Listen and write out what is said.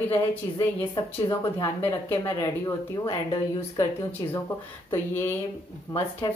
रहे चीज़ें, ये सब चीज़ों को ध्यान में रख के मैं रेडी होती हूँ एंड यूज़ करती हूँ चीज़ों को। तो ये मस्ट have.